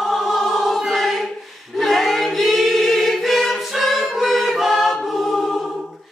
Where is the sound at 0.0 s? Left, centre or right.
Centre.